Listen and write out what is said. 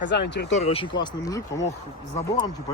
Хозяин территории очень классный мужик, помог с забором, типа.